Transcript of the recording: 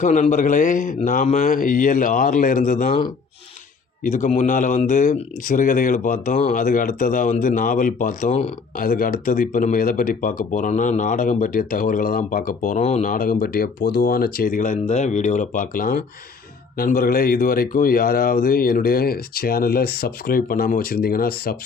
நண்பர்களே, நாம் இயல் 6ல் இருந்து தான் இதுக்கு முன்னால் வந்து சிறுகதைகள் பார்த்தோம். அதுக்கு அடுத்ததாக வந்து நாவல் பார்த்தோம். அதுக்கு அடுத்தது இப்போ நம்ம எதை பற்றி பார்க்க போகிறோம்னா, நாடகம் பற்றிய தகவல்களை தான் பார்க்க போகிறோம். நாடகம் பற்றிய பொதுவான செய்திகளை இந்த வீடியோவில் பார்க்கலாம். நண்பர்களே, இது வரைக்கும் யாராவது என்னுடைய சேனலை சப்ஸ்கிரைப் பண்ணாமல் வச்சுருந்தீங்கன்னா.